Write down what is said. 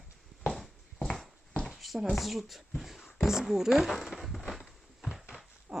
Już teraz rzut z góry. O.